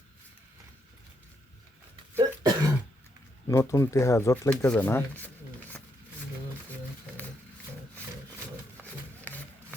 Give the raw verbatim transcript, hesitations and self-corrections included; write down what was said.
নতুন টেহা জট লাগিয়া যায় না। দুই, তিন, চার, পাঁচ, ছয়, সাত, আট।